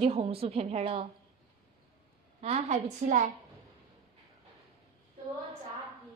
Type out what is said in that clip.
的红薯片片了，啊，还不起来？多扎。